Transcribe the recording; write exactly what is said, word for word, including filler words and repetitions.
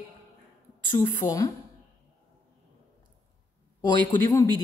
two form, or it could even be the